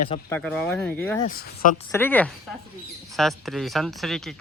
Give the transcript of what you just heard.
સપ્તાહ કરવા આવે છે ને, કેવા છે? સંતશ્રી કે શાસ્ત્રી, સંતશ્રી કે.